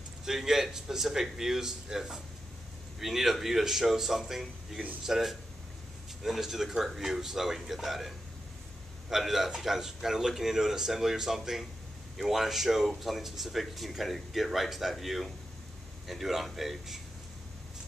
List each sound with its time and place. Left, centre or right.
0.2 s speech: centre
9.1 s speech: centre